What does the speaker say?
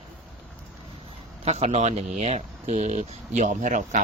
ถ้าเขานอนอย่างเงี้ยคือยอมให้เราเกา